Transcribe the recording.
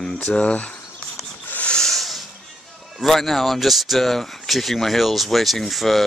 And right now I'm just kicking my heels, waiting for